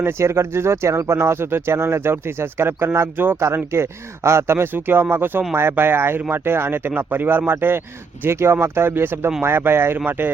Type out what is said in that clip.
Share કરી દેજો. Channel પર નવા છો તો ચેનલને જરૂરથી સબસ્ક્રાઈબ કરી નાખજો, કારણ કે તમે શું કહેવા માગો છો માયાભાઈ આહિર માટે અને તેમના પરિવાર માટે, જે કહેવા માગતા હોય બે શબ્દ માયાભાઈ આહિર માટે.